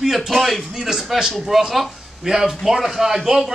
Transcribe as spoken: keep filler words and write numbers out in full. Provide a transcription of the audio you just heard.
Toiv need a special bracha. We have Mordechai Goldberg.